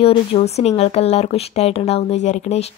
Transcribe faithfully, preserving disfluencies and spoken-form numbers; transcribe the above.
ഈ ഒരു ജ്യൂസ് നിങ്ങൾക്ക് എല്ലാവർക്കും ഇഷ്ടമായിട്ടുണ്ടാവും എന്ന് വിചാരിക്കണേ.